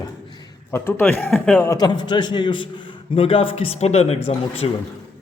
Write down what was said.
A tutaj, a tam wcześniej już nogawki spodenek zamoczyłem.